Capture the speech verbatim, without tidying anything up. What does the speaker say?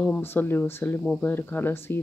اللهم صل وسلم وبارك على سيدنا.